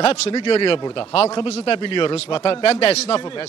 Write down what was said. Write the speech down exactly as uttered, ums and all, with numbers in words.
Hepsini görüyor burada. Halkımızı da biliyoruz. Vatan, ben de esnafım.